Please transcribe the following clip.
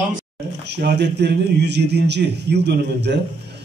Şehadetlerinin 107. Yıl dönümünde.